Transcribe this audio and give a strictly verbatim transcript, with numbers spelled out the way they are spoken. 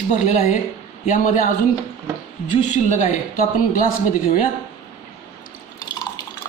भरलेला आहे. यामध्ये अजून ज्यूस शिल्लक आहे, तो आपण ग्लासमध्ये घेऊया.